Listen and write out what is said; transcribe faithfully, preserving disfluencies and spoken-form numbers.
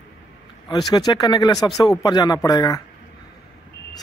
और इसको चेक करने के लिए सबसे ऊपर जाना पड़ेगा।